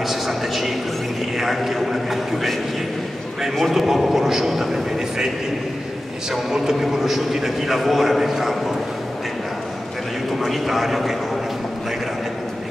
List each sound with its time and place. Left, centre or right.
0.1 s a sound: centre
1.4 s a man's voice: centre
3.5 s a man's voice: centre
6.3 s a man's voice: centre
10.4 s a man's voice: centre